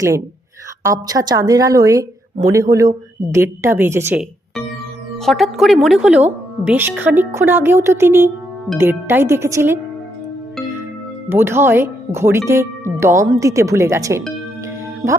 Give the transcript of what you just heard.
দেখলেন। আবছা চাঁদের আলোয় মনে হলো 1:30 বেজেছে। হঠাৎ করে মনে হলো বেশ খানিকক্ষণ আগেও তো তিনি 1:30টাই দেখেছিলেন। বোধহয় ঘড়িতে দম দিতে ভুলে গেছেন।